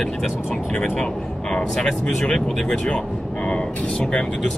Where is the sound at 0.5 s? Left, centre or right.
Centre.